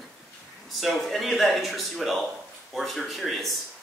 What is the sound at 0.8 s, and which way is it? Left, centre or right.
Speech, centre.